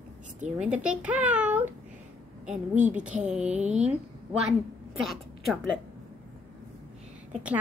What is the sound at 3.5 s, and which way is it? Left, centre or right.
Speech, right.